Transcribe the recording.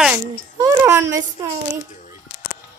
Hold on, Miss Smiley.